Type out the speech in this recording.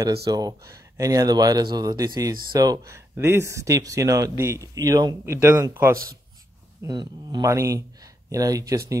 Or any other virus or the disease. So these tips, you know, it doesn't cost money. You just need